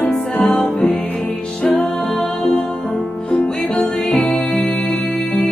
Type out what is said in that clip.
Salvation. We believe.